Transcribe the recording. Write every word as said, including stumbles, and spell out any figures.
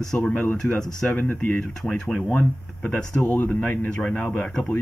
The silver medal in two thousand seven at the age of twenty, twenty-one, but that's still older than Knighton is right now by a couple of